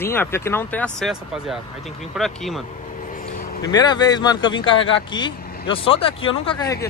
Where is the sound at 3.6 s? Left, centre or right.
Centre.